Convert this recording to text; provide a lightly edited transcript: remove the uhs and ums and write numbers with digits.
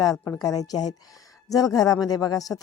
अर्पण करायची आहेत. जर घरामध्ये बघा.